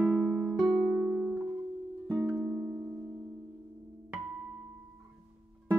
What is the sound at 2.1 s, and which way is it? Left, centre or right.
Music, right.